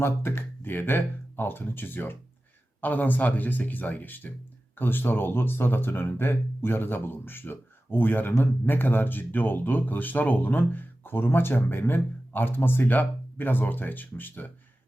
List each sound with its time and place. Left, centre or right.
0.0 s speech: left